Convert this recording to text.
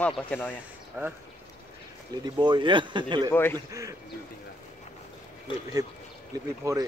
Apa channelnya? Hah? Lady Boy ya. Lady Boy. Lip hip lip lip hore.